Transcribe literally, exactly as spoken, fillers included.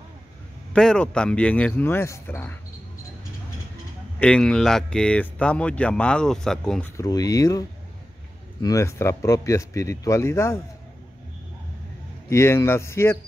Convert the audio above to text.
pero también es nuestra, en la que estamos llamados a construir nuestra propia espiritualidad. Y en las siete